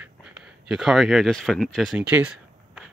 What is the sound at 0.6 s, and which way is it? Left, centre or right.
Speech, centre.